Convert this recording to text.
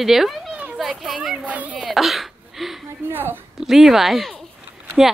To do? He's like hanging one hand. I'm like, no. Levi. Yeah.